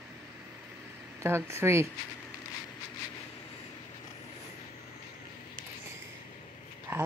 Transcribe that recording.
Dog 3.